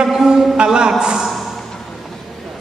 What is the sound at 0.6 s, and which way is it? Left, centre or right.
Speech, centre.